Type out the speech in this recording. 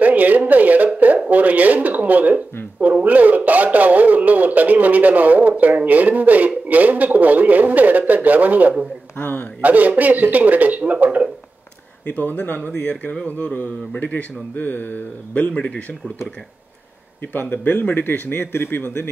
எழுந்த இடத்த ஒரு எழுந்துக்கும் போது ஒரு உள்ள ஒரு தாட்டாவோ உள்ள ஒரு தனி மனிதனாவோ ஒருத்தன் எழுந்துக்கும் போது எழுந்த இடத்த கவனி அப்படின்னு அது எப்படி சிட்டிங் மெடிடேஷன்ல பண்றது? இப்போ வந்து நான் வந்து ஏற்கனவே வந்து ஒரு மெடிடேஷன் வந்து பெல் மெடிடேஷன் கொடுத்துருக்கேன். இப்போ அந்த பெல் மெடிடேஷனையே திருப்பி வந்து